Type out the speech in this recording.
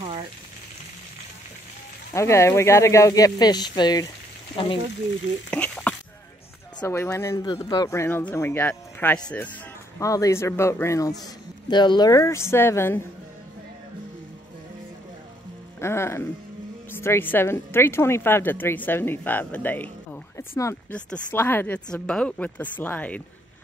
Heart. Okay, we got to go get fish food. I mean, so we went into the boat rentals and we got prices. All these are boat rentals. The Allure 7, it's $325 to $375 a day. Oh, it's not just a slide, it's a boat with a slide.